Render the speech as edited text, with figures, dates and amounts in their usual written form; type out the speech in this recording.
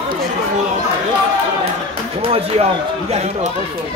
Come on, Gio. You got to hit the first one.